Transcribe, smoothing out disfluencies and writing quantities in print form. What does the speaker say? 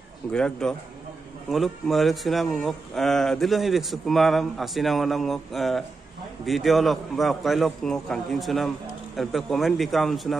Gírakdo ngoluk méríksunam ngok édílo hi ríksukumanam asin angonam ngok video lok ba okai lok ngok kangkinsunam, émpé comment bikamsunam.